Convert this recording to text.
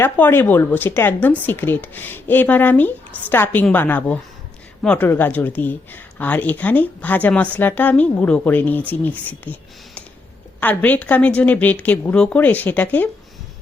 পরে বলবো, সেটা একদম সিক্রেট। এবার আমি স্টাফিং বানাবো মটর গাজর দিয়ে। আর এখানে ভাজা মশলাটা আমি গুঁড়ো করে নিয়েছি মিক্সিতে। আর ব্রেড কামের জন্য ব্রেডকে গুঁড়ো করে সেটাকে।